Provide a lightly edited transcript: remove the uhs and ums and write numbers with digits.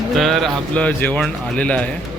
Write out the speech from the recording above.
तर आपलं जेवण आलेलं आहे.